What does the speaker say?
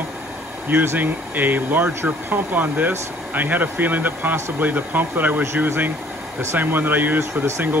Using a larger pump on this, I had a feeling that possibly the pump that I was using, the same one that I used for the single